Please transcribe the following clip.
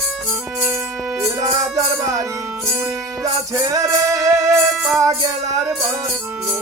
রাজার বাড়ি চুরি যাচ্ছে রে পাগেলার।